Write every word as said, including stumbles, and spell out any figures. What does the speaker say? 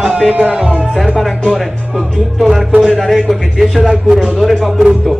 La pecora non serba rancore, con tutto l'arcore da reco che ti esce dal culo, l'odore fa brutto.